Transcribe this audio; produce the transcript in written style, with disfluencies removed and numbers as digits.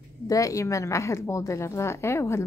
دائما مع هذا الموديل الرائع وهذا.